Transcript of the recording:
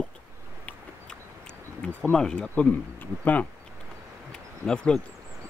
Le fromage, la pomme, le pain, la flotte.